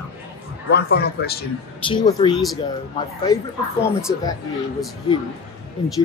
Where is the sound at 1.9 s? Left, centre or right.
Centre.